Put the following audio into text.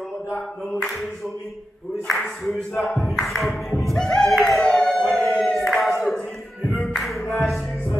No more that, no more chains on me. Who is this? Who is that? Who's your baby? Hey, my name is Pastor T. You look too nice, use.